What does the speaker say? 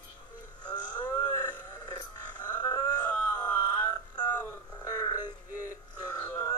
पकड़ के चलो।